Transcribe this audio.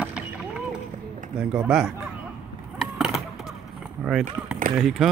Then go back. All right, there he comes.